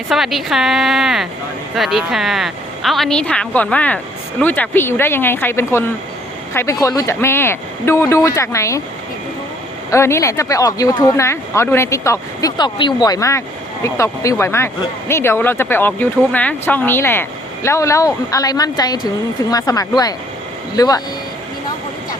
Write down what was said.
สวัสดีค่ะ สวัสดีค่ะ เอาอันนี้ถามก่อนว่ารู้จักพี่อิ๋วได้ยังไงใครเป็นคนรู้จักแม่ ดูจากไหน เออ นี่แหละจะไปออก YouTube นะ อ๋อ ดูใน TikTok TikTok ปลิวบ่อยมาก TikTok ปลิวบ่อยมาก นี่เดี๋ยวเราจะไปออก YouTube นะ ช่องนี้แหละ แล้วอะไรมั่นใจถึงมาสมัครด้วย หรือว่า มีน้องคนรู้จัก